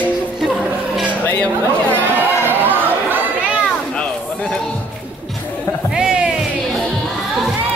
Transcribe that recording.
Play. Oh. Hey.